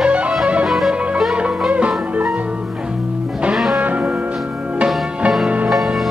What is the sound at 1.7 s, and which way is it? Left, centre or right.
Music, centre.